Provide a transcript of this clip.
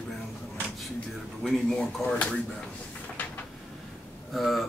Rebounds. I mean, she did it, but we need more Carr's rebounds.